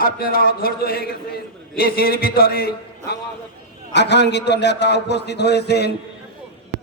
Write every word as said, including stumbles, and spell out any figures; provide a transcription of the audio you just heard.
আপনারা অধৈর্য হয়ে গেছেন। মিছিলের ভিতরে আমার আকাঙ্ক্ষিত নেতা উপস্থিত হয়েছেন।